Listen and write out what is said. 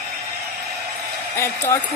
At Dark.